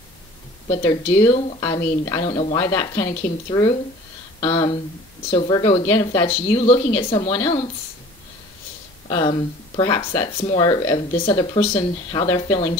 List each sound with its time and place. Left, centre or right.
0.7 s speech: left
9.1 s speech: centre